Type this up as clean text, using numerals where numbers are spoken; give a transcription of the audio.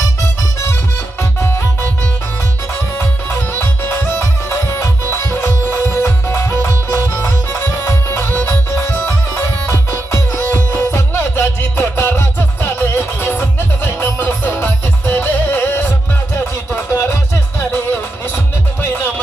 సన్నజాజి తోట రాజస్థాలే, నీ సున్నితమైన మనసు నాకిస్తేలే. సన్నాజాజి తోట రాసేస్తాలే, నీ సున్నితమైన.